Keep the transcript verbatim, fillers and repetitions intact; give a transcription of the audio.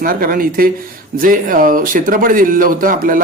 कारण इथे जे क्षेत्रफळ दिलेलं होतं आपल्याला.